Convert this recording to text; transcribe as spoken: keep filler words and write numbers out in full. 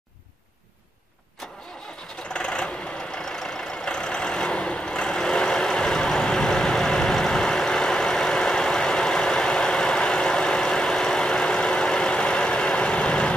(no speech)